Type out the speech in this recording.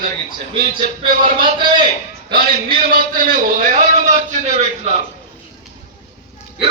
జరిగించారు. మేము చెప్పేవారు మాత్రమే, కానీ మీరు మాత్రమే హృదయాలను మార్చే దేవుడు అంటున్నారు.